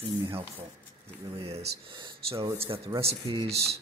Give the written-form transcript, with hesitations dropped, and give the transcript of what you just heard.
Extremely helpful. It really is. So it's got the recipes.